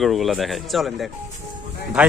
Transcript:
গরুগুলো দেখাই। চলেন দেখ। ভাই।